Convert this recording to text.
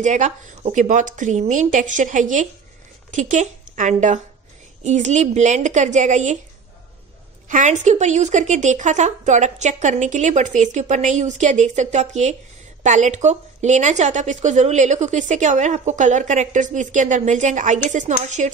जाएगा। ओके, बहुत creamy in texture है ये, ठीक है, and easily blend कर जाएगा ये। हैंड्स के ऊपर यूज करके देखा था प्रोडक्ट चेक करने के लिए, बट फेस के ऊपर नहीं यूज किया। देख सकते हो आप ये पैलेट को लेना चाहते हो आप इसको जरूर ले लो, क्योंकि इससे क्या होगा आपको कलर करेक्टर्स भी इसके अंदर मिल जाएंगे। I guess इसमें और शेड्स।